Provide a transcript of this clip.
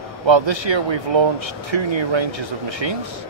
Well, this year we've launched two new ranges of machines.